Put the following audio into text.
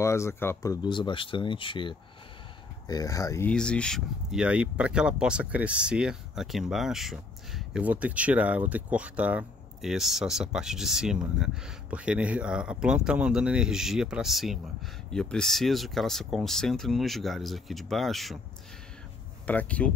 Que ela produza bastante raízes. E aí, para que ela possa crescer aqui embaixo, eu vou ter que tirar, eu vou ter que cortar essa parte de cima, né? Porque a planta está mandando energia para cima e eu preciso que ela se concentre nos galhos aqui de baixo para que o